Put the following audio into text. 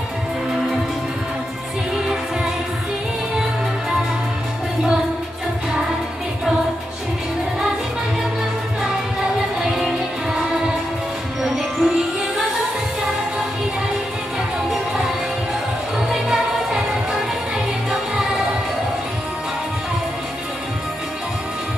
เสียใจเสียน้ำตาเบื้องบนเจ้าขาได้โปรดช่วยดึงเวลาที่มันกำลังหมุนไปและเลื่อนไปได้ไม่ทันเมื่อเด็กผู้หญิงอย่างเราต้องสังการต้องมีดาวที่แค่ต้องขึ้นไป คงไปตามหัวใจและคนข้างในเรียกร้องหา ออกไป